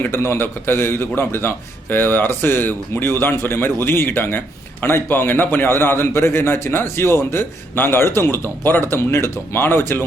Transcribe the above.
கிட்ட இருந்து வந்த இது கூட அப்படி தான், அரசு முடிவு தான் சொல்லி மாதிரி ஒதுங்கிக்கிட்டாங்க. ஆனால் இப்போ அவங்க என்ன பண்ணி அதன் பிறகு என்னாச்சுன்னா, சிஓ வந்து நாங்கள் அழுத்தம் கொடுத்தோம், போராட்டத்தை முன்னெடுத்தோம். மாணவ செல்வம்.